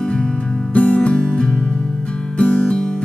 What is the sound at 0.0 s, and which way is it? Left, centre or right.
Music, centre.